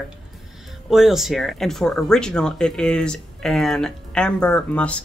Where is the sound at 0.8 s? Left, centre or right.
Centre.